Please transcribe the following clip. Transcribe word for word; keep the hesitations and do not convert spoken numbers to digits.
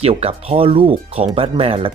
กี่ยวกับพ่อลูกของแบทแมนและ